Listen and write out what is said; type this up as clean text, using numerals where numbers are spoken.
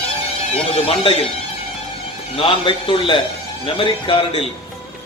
உனது மண்டையில் நான் வைத்துள்ள மெமரி கார்டில்.